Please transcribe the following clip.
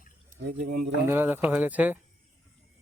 এই যে বন্ধুরা, বন্ধুরা দেখো হয়ে গেছে।